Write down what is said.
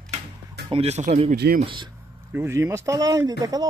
Como disse nosso amigo Dimas. E o Dimas tá lá ainda daquela